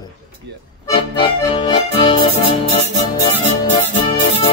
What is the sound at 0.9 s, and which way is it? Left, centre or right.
Accordion, centre.